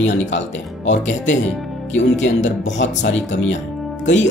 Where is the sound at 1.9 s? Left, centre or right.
Left.